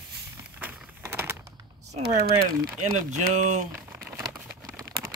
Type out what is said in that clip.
Somewhere around the end of June.